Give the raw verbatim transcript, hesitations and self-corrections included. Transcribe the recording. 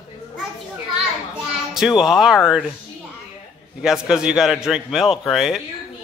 Not too hard, Dad. Too hard? Yeah. You guess because you gotta drink milk, right?